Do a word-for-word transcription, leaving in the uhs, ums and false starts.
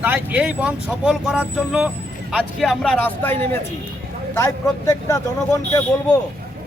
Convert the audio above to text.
তাই এই বন্ধ সফল করার জন্য আজকে আমরা রাস্তায় নেমেছি। তাই প্রত্যেকটা জনগণকে বলবো।